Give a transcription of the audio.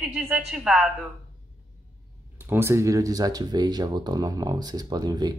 Desativado. Como vocês viram, eu desativei, já voltou ao normal. Vocês podem ver.